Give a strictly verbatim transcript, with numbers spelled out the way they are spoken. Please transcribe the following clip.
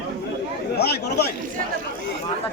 ভাই, বড় ভাই।